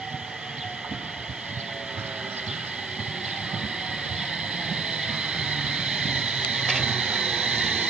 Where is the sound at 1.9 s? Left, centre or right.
Right.